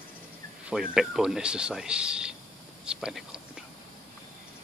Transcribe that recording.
For your backbone exercise, spinal cord.